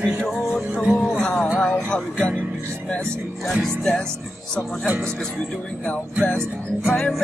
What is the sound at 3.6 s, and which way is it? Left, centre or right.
Music, centre.